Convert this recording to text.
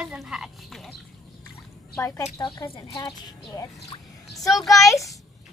Hasn't hatched yet. My pet dog hasn't hatched yet. So guys,